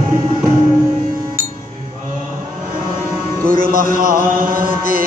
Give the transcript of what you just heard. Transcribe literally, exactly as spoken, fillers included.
Guru Mahadev.